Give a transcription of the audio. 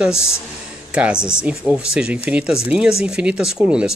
casas, ou seja, infinitas linhas e infinitas colunas.